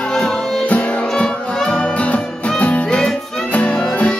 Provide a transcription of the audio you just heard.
It's a melody.